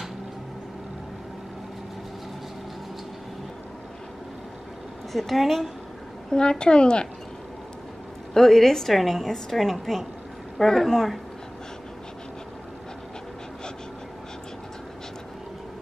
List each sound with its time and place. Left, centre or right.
5.1 s a woman's voice: centre
6.6 s speech: left
8.3 s a woman's voice: centre